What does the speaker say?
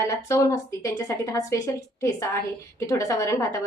चव नसते त्यांच्यासाठी तर हा स्पेशल ठेचा आहे की थोडासा वरण भाताबरोबर.